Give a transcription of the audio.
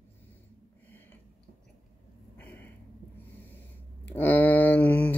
And